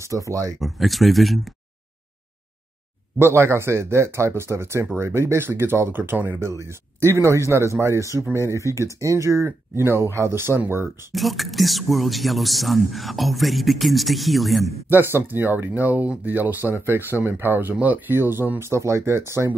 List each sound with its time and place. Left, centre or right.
0.0 s speech: right
0.6 s speech: centre
3.2 s speech: right
6.4 s speech: right
11.1 s speech: centre
14.9 s speech: right